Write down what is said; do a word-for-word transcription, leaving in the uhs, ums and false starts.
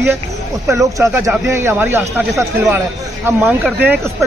है, उस पर लोग चढ़कर जाते हैं। ये हमारी आस्था के साथ खिलवाड़ है। हम मांग करते हैं कि उस पर।